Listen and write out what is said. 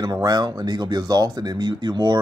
Him around, and he's gonna be exhausted and be even more.